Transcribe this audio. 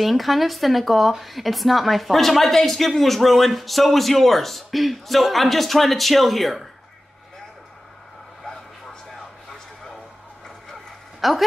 Being kind of cynical. It's not my fault. Bridgette, my Thanksgiving was ruined. So was yours. So I'm just trying to chill here. Okay.